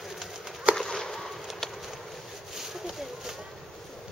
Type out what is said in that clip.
かけてるとか。